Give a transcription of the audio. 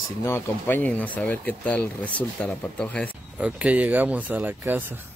Si no, acompáñennos a ver qué tal resulta la patoja esta. Ok, llegamos a la casa.